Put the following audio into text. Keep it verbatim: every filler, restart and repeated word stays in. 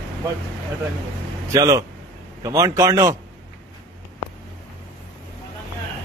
But I try my best. Chalo, come on Corno.